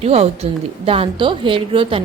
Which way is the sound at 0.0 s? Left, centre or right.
Right.